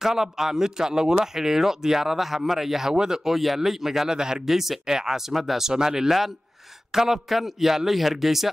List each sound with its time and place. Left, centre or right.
0.0 s a man's voice: centre
2.9 s speech: right
3.3 s a man's voice: centre; by 4.4 s right
4.5 s a man's voice: centre
5.7 s a man's voice: centre